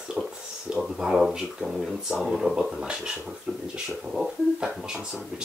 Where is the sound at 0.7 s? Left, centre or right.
Centre.